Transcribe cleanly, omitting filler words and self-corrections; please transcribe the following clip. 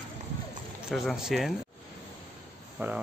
Très ancienne. Voilà.